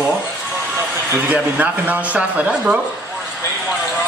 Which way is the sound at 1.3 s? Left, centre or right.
Centre.